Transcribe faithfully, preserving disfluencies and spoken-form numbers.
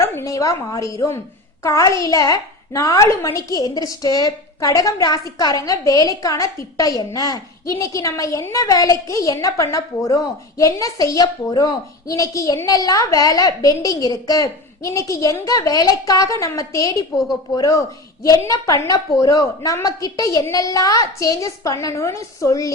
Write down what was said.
நினைவா மாறிடும். காலையில நாலு மணிக்கு எந்திரிச்சிட்டு கடகம் ராசிக்காரங்க வேலைக்கான திட்டம் என்ன, இன்னைக்கு நம்ம என்ன வேலைக்கு என்ன பண்ண போறோம், என்ன செய்ய போறோம், இன்னைக்கு என்னெல்லாம் வேலை பெண்டிங் இருக்கு, இன்னைக்கு எங்க வேலைக்காக நம்ம தேடி போக போறோம், என்ன பண்ண போறோம், நம்ம கிட்ட என்னெல்லாம் சேஞ்சஸ் பண்ணணும்னு சொல்லி.